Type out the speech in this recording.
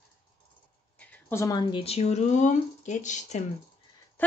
O zaman geçiyorum. Geçtim.